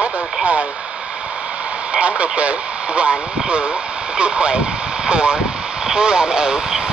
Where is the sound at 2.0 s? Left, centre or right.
Right.